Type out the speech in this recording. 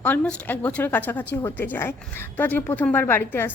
Almost এক বছরের কাছাকাছি হতে যায়। তো আজকে প্রথমবার বাড়িতে।